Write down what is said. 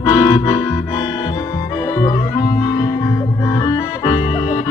(no speech)